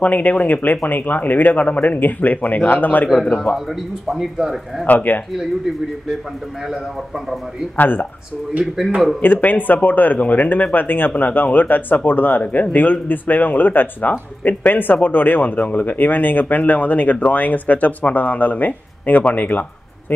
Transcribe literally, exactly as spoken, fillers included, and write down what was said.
பண்ணிக்கிட்டே கூட இங்கே ப்ளே பண்ணிக்கலாம், இல்லை வீடியோ காட்ட மாட்டேன்னு கேம் ப்ளே பண்ணிக்கலாம், அந்த மாதிரி கொடுத்துருப்போம். ஆல்ரெடி யூஸ் பண்ணிட்டு தான் இருக்கேன். ஓகே. கீழே YouTube video play பண்ணிட்டு மேலே தான் ஒர்க் பண்ற மாதிரி. அதுதான். ஸோ இதுக்கு பென் வரும். இது பென் சப்போர்ட்டும் இருக்கு உங்களுக்கு. ரெண்டுமே பார்த்தீங்க அப்படின்னாக்கா உங்களுக்கு டச் சப்போர்ட் தான் இருக்கு. டியூவல் டிஸ்பிளேவே உங்களுக்கு டச் தான், வித் பென் சப்போர்ட்டோடய வந்துடும் உங்களுக்கு. ஈவன் நீங்கள் பெனில் வந்து நீங்கள் ட்ராயிங் ஸ்கெட்சப்ஸ் பண்ணுறதா இருந்தாலுமே நீங்கள் பண்ணிக்கலாம்.